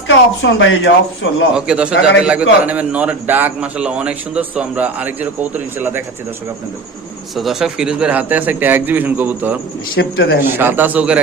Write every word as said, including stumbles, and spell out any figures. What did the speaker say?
Option ভাই, এই যে অপশন ল। ওকে দর্শক, যাদের লাগবে তারা নেবেন। নরের ডাক মাশাআল্লাহ অনেক সুন্দর। সো আমরা আরেক জোড়া কবুতর ইনশাআল্লাহ দেখাচ্ছি দর্শক আপনাদের। সো দর্শক, ফিরোজ ভাইয়ের হাতে আছে একটা এক্সিবিশন কবুতর, শেপটা দেখেন। সাদা চোখের।